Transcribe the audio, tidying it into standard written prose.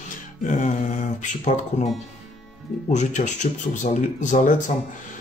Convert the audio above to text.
W przypadku użycia szczypców zalecam.